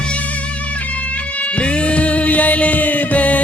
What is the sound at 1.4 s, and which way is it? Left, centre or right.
Music, left.